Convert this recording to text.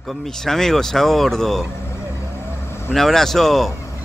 Con mis amigos a bordo. Un abrazo.